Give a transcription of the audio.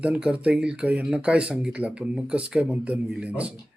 मतदान करता येईल का? यांना काय सांगितलं आपण? मग कसं काय मतदान होईल यांचं?